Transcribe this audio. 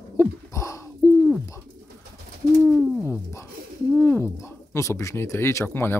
Uba, uba, uba, uba. Nu sunt obișnuite aici, acum le-am